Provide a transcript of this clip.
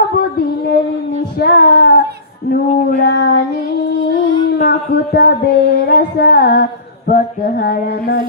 দিনের নিশা, নুরানি মাকতাবের আশা, পথহারা।